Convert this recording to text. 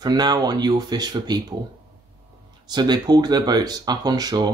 From now on you will fish for people." So they pulled their boats up on shore.